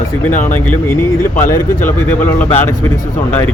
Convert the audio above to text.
സിബിനാണെങ്കിലും ഇനി ഇതിൽ പലർക്കും ചിലപ്പോൾ ഇതേപോലെയുള്ള ബാഡ് എക്സ്പീരിയൻസസ് ഉണ്ടായിരിക്കും.